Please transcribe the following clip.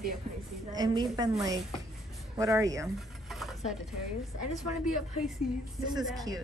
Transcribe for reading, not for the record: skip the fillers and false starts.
Be a Pisces. And we've been like, what are you? Sagittarius. I just want to be a Pisces. This is cute.